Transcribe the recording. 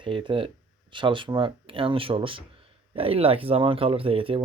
TYT çalışmak yanlış olur. Ya illaki zaman kalır TYT'ye.